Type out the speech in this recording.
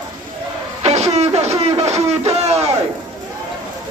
ফাঁসি, ফাঁসি, ফাঁসি চাই।